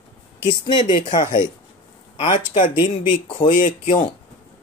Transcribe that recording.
किसने देखा है आज का दिन भी खोए क्यों?